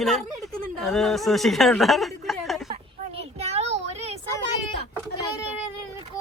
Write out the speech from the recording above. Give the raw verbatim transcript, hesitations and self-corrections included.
അത് സൂക്ഷിക്കണ്ട. ഞങ്ങൾ ഒരു ദിവസം ഒരു- ഒരു- ഒരു- ഒരു-